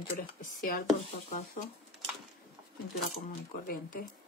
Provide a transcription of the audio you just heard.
Pintura especial, por si acaso. Pintura común y corriente.